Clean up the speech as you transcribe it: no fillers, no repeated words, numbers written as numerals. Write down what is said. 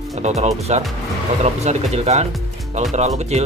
atau terlalu besar. Kalau terlalu besar dikecilkan, kalau terlalu kecil.